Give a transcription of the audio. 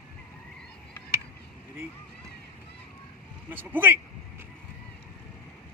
Ready? Nas mapugay!